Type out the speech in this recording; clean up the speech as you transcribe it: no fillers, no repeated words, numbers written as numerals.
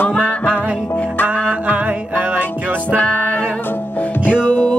My I like your style. You.